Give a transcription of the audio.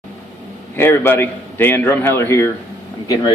Hey everybody, Dan Drumheller here. I'm getting ready.